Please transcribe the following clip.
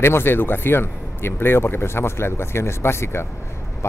Hablaremos de educación y empleo porque pensamos que la educación es básica.